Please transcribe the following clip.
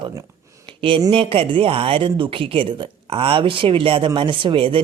പറഞ്ഞു. എന്നെ കരുതി ആരും ദുഃഖിക്കരുത്. ആവശ്യമില്ലാതെ മനസ്സ്.